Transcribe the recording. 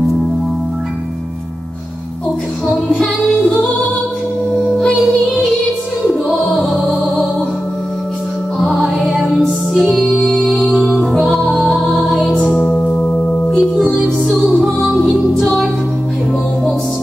Oh, come and look, I need to know if I am seeing right. We've lived so long in dark, I'm almost